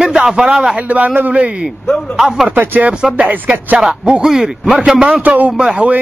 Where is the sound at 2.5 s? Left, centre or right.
Right.